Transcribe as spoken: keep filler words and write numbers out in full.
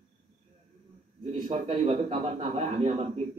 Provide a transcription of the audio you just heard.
যদি সরকারিভাবে কাভার না হয়, আমি আমার ব্যক্তি।